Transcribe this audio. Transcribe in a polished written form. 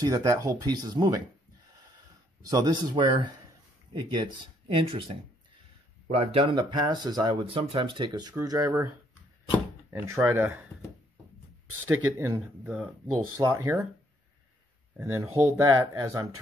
See that that whole piece is moving. So this is where it gets interesting. What I've done in the past is I would sometimes take a screwdriver and try to stick it in the little slot here and then hold that as I'm